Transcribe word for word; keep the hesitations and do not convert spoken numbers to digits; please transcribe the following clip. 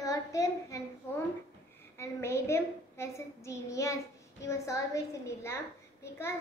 Taught him and home and made him as a genius. He was always in the lamp because.